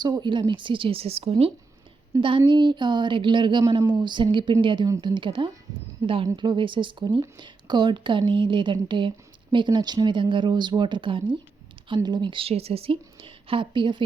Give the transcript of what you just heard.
So ఇలా mixie చేసేసుకొని దాన్ని రెగ్యులర్గా మనము శనగపిండి అది ఉంటుంది కదా, దాంట్లో వేసేసుకొని కర్డ్ కానీ లేదంటే మీకు నచ్చిన విధంగా రోజ్ వాటర్ కానీ అందులో మిక్స్ చేసేసి హ్యాపీగా.